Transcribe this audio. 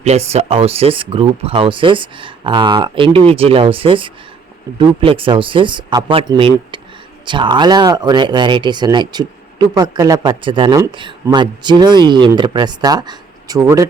Plus houses, group houses, individual houses, duplex houses, apartment చాలా varieties ఉన్నాయి. చుట్టుపక్కల పచ్చదనం, మధ్యలో ఈ ఇంద్రప్రస్థ చూడ.